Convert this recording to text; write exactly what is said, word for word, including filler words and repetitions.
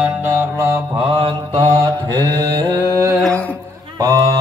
นะละพันตาเท ป